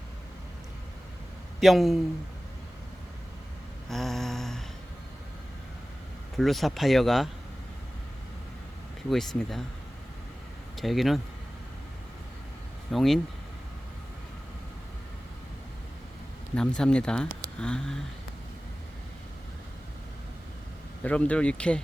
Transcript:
뿅. 아, 블루 사파이어가 피고 있습니다. 자, 여기는 용인 남사입니다. 아, 여러분들 이렇게.